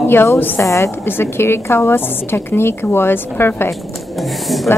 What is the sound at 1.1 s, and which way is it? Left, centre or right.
A woman's voice, left.